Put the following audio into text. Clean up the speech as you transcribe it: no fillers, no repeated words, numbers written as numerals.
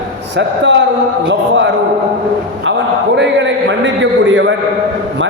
சத்தாரும் கஃபாரும், அவன் குறைகளை மன்னிக்கக்கூடியவன்.